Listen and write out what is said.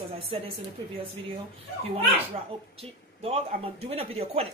As I said this in the previous video, if you want to dry up, dog, I'm doing a video, quick.